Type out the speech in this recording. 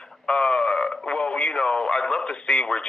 Well, you know, I'd love to see where